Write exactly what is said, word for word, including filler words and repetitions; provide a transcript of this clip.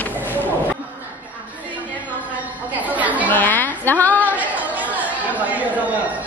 OK 啊，然后。